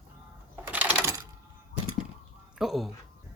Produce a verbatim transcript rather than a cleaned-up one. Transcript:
Uh-oh.